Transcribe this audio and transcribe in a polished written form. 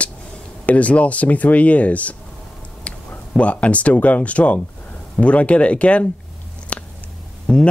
it has lasted me 3 years. Well, and still going strong. Would I get it again? No.